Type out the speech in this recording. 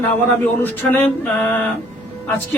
আমার আমি অনুষ্ঠানে আজকে।